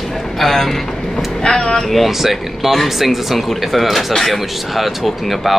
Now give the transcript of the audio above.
Hang on. 1 second. Mum sings a song called If I Met Myself Again, which is her talking about